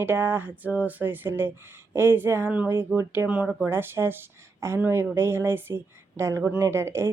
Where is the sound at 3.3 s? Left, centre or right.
Centre.